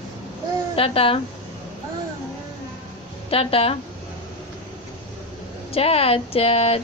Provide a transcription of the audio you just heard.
Tata tata. Cha.